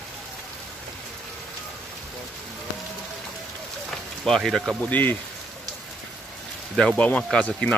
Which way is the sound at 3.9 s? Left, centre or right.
Centre.